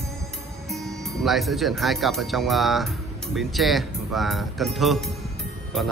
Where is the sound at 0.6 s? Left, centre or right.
Centre.